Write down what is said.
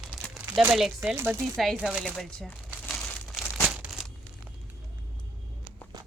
XXL, બધી size available છે.